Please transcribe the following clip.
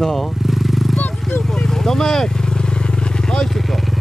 No. Tomek! Chodź tylko.